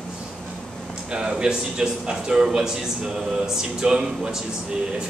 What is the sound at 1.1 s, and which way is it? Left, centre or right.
A man's voice, centre.